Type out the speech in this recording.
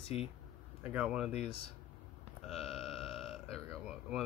See, I got one of these. There we go. One of